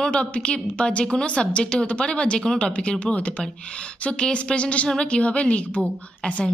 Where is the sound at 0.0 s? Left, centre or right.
Left.